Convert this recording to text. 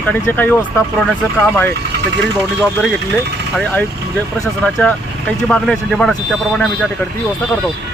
आणि जे काही व्यवस्था पुरवण्याचं काम आहे ते गिरीश भाऊंनी जबाबदारी घेतलेली आहे आणि म्हणजे प्रशासनाच्या काही जी मागणी असेल, डिमांड असेल, त्याप्रमाणे आम्ही त्या ठिकाणी ती व्यवस्था करतो.